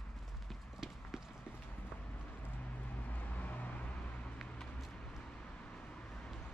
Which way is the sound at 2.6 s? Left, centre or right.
Left.